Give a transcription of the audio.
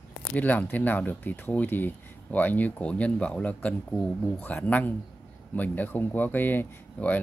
Biết làm thế nào được thì thôi, thì gọi như cổ nhân bảo là cần cù bù khả năng. Mình đã không có cái gọi.